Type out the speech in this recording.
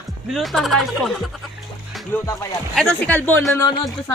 Gluta life ko. Gluta pa yan. Ito si Calvo, nanonood to sa